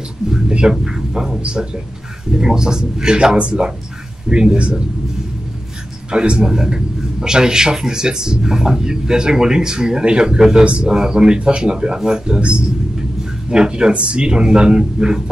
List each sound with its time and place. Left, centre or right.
0.3 s music: centre
1.4 s a man's voice: centre
6.0 s a man's voice: centre